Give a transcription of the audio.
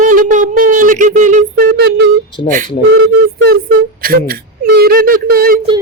మా అమ్మ వాళ్ళకి తెలిస్తే నన్ను చిన్న చిన్న ఊరు తీస్తారు సార్. మీరే నాకు న్యాయం.